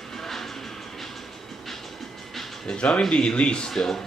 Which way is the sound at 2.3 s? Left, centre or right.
Centre.